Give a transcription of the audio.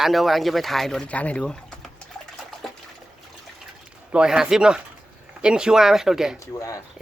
เดี๋ยววันหลังจะไปถ่ายรถอาจารย์ให้ดู150เนาะ NQR ไหมรถแก QR.